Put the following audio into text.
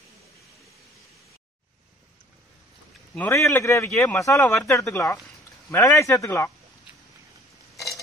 நுரையீரல் கிரேவிக்கு மசாலா வறுத்து எடுத்துக்கலாம். மிளகாய் சேர்த்துக்கலாம்.